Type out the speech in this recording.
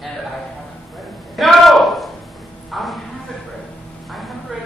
And I haven't read it yet. No! I haven't read it. I haven't read.